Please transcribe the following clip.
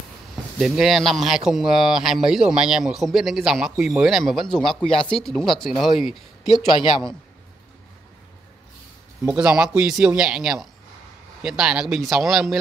Đến cái năm 2020 mấy rồi mà anh em mà không biết đến cái dòng ắc quy mới này mà vẫn dùng ắc quy axit thì đúng thật sự là hơi tiếc cho anh em. Một cái dòng ắc quy siêu nhẹ anh em ạ. Hiện tại là cái bình 65.